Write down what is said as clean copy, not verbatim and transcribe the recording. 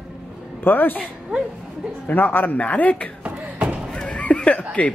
Push. They're not automatic? Okay.